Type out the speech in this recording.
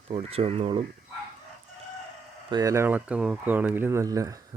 പൊടിച്ച് വന്നോളും. ഇപ്പോൾ ഇലകളൊക്കെ നോക്കുകയാണെങ്കിൽ നല്ല